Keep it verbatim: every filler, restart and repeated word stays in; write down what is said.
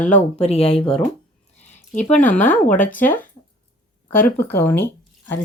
நல்லா உப்பரியாகி வரும். இப்போ நம்ம உடச்ச கருப்பு கவுனி அரிசி.